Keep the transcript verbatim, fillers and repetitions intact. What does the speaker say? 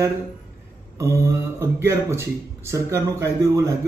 અગિયાર પછી સરકારનો કાયદો એવો લાગ્યો.